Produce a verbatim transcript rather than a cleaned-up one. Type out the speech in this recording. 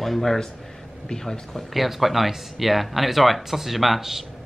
One, whereas Beehive's quite cool. Beehive's quite nice, yeah. And it was alright, sausage and mash.